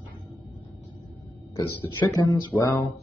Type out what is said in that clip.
Because the chickens, well,